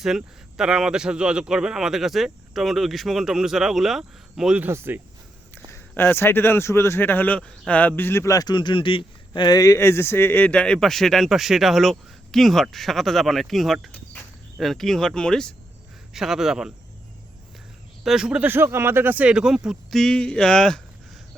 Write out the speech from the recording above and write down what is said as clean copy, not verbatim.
তারা আমাদের সাথে যোগাযোগ করবেন। আমাদের কাছে টমেটো, গ্রীষ্মকালীন টমেটো চারাগুলো মজুদ হচ্ছে। সাইডে দেন সুপ্রিয়, সেটা হলো বিজলি প্লাস 2020। এই যে এই পাশে, ডান পাশে এটা হলো কিং হট, সাকাতা জাপানের king hot, king hot মরিচ, সাকাতা জাপান। তো সুপ্রিয় দর্শক, আমাদের কাছে এরকম প্রতি